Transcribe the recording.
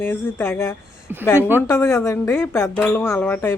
తెగ బెంగ ఉంటుంది కదండి, పెద్దోళ్ళు అలవాటు.